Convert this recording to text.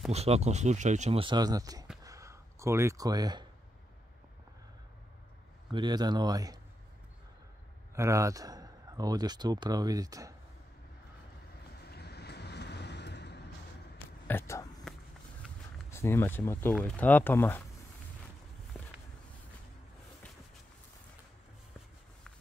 U svakom slučaju ćemo saznati koliko je vrijedan ovaj rad ovdje što upravo vidite. Eto, snimat ćemo to u etapama.